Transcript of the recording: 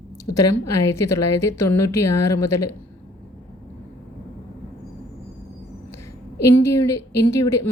ഉത്തരം 1996 മുതൽ. ഇന്ത്യയുടെ